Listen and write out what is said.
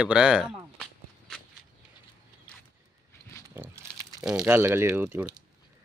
அப்புறம் ஆமாம். ம், காலில் கழுவி ஊற்றி விடு.